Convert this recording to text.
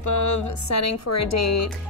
Of setting for a date.